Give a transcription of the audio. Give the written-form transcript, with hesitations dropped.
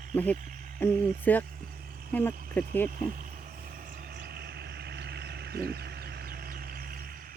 มาเฮ็ดอันเชือก ให้มะเขือเทศค่ะ